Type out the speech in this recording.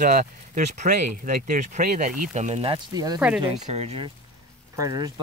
There's prey, like there's prey that eat them, and that's the other thing to encourage predators.